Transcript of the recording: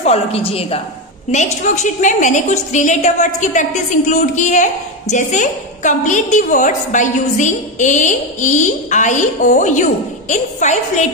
Follow कीजिएगा। Next worksheet में मैंने कुछ 3 लेटर वर्ड्स की प्रैक्टिस इंक्लूड की है, जैसे complete the words by using A, E, I, O, U in 5 letter।